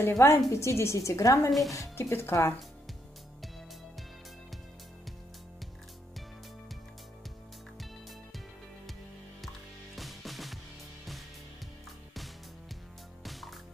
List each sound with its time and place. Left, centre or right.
0.0 s a woman's voice: left
1.5 s speech: centre
2.0 s a woman's voice: left
9.9 s music: centre
13.2 s music: centre